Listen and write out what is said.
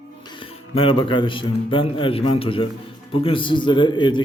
Merhaba kardeşlerim, ben Ercüment Hoca. Bugün sizlere evdeki